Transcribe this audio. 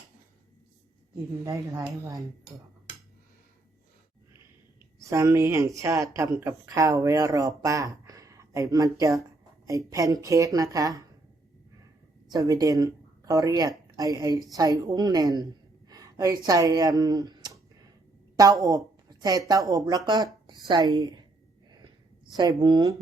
กินได้หลายวัน สามีแห่งชาติทำกับข้าวไว้รอป้า ไอ้มันจะไอ้แพนเค้กนะคะ สวีเดนเขาเรียกไอ้ใส่ ugnen ไอ้ใส่ เตาอบ ใส่เตาอบแล้วก็ใส่หมู